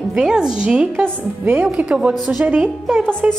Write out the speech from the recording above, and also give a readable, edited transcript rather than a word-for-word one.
Vê as dicas, vê o que que eu vou te sugerir e aí você